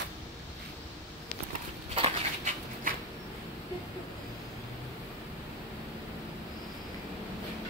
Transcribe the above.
(no speech)